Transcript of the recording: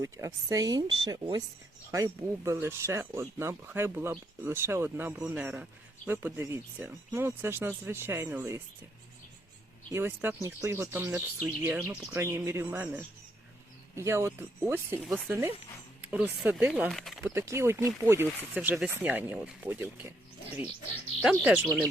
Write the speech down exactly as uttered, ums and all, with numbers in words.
А все інше ось хай був би лише одна, хай була б лише одна брунера. Ви подивіться, ну це ж надзвичайне листя. І ось так ніхто його там не псує, ну, по крайній мірі, в мене. Я от ось восени розсадила по такій одній поділці, це вже весняні от поділки, дві. Там теж вони.